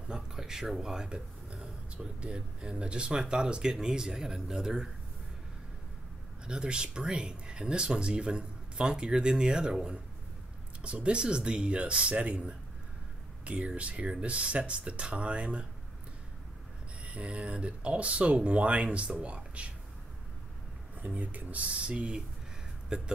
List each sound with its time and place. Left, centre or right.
0.1 s speech: centre
6.4 s speech: centre
17.0 s speech: right
21.2 s speech: right